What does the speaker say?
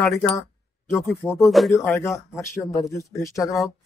गाड़ी का जो कि फोटो वीडियो आएगा हर्षियन मोटर्स इंस्टाग्राम।